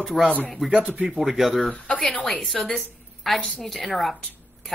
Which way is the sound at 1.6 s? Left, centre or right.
Left.